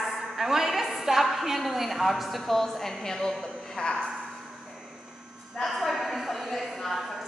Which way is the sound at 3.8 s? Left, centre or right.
Left.